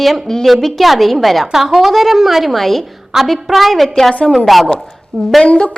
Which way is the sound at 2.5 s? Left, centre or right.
Centre.